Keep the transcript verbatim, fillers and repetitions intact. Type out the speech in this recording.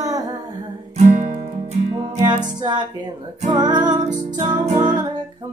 Got stuck in the clouds, don't wanna come.